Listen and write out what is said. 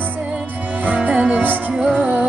And obscure.